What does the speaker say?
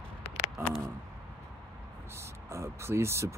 Please support.